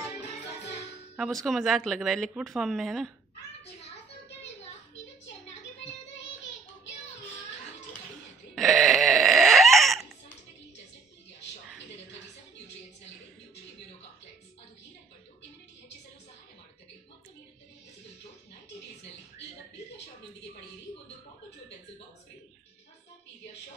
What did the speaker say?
अब उसको मजाक लग रहा है, लिक्विड फॉर्म में है ना।